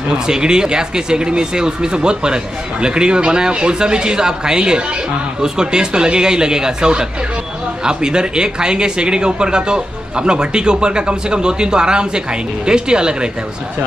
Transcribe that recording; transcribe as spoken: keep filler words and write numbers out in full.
वो सेगड़ी, गैस के सेगड़ी में से उसमें से बहुत फर्क है। लकड़ी में बनाया कौन सा भी चीज़ आप खाएंगे तो उसको टेस्ट तो लगेगा ही लगेगा, सौ टका। आप इधर एक खाएंगे सेगड़ी के ऊपर का तो अपना भट्टी के ऊपर का कम से कम दो तीन तो आराम से खाएंगे, टेस्ट ही अलग रहता है उसका। अच्छा।